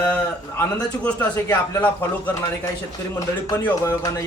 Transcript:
आनंदाची गोष्ट अशी की आपल्याला फॉलो करणारे काही शेतकरी मंडळी पण योगायोगाने.